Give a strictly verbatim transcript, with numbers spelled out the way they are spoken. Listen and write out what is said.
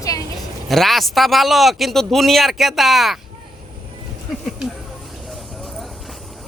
রাস্তা ভালো কিন্তু দুনিয়ার কেদা।